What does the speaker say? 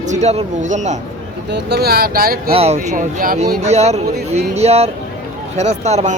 Cheater বুঝেন না? তো আমি ডাইরেক্ট। হ্যাঁ, ইন্ডিয়ার ফেরেস্তা আর বাংলা।